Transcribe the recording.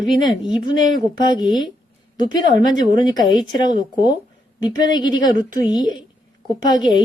넓이는 2분의 1 곱하기 높이는 얼마인지 모르니까 h라고 놓고 밑변의 길이가 루트 2 곱하기.